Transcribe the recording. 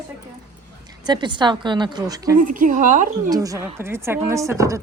Це підставка на кружки. Вони такі гарні. Дуже. Ви подивіться, як вони все тут.